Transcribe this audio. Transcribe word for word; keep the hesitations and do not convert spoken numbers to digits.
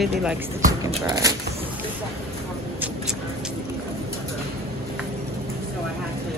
Really likes the chicken fries.